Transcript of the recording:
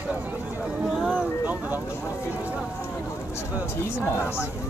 Teasing us.